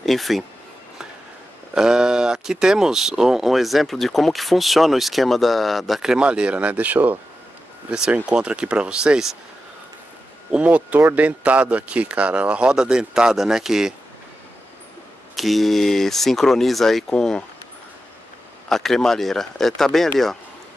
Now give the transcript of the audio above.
Enfim, aqui temos um exemplo de como que funciona o esquema da cremalheira, né? Deixa eu ver se eu encontro aqui para vocês. O motor dentado aqui, cara, a roda dentada, né? Que sincroniza aí com a cremalheira. Tá bem ali, ó.